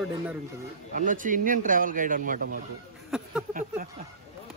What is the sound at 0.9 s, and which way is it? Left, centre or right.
Speech, right.